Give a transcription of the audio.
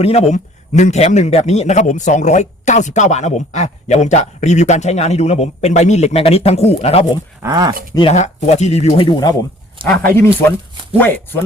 นี้นะผม1แถม1แบบนี้นะครับผม299 บาทนะผมอ่ะเดี๋ยวผมจะรีวิวการใช้งานให้ดูนะผมเป็นใบมีดเหล็กแมงกานิสทั้งคู่นะครับผม นี่นะฮะตัวที่รีวิวให้ดูนะครับผมใครที่มีสวนกล้วยสวน